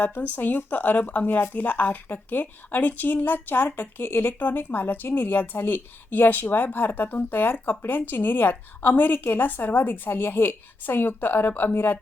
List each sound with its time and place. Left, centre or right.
0.2 s a woman's voice: left